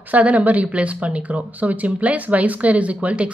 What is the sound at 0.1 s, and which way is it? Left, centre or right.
Speech, right.